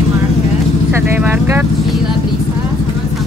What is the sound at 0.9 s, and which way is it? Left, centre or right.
Speech, centre.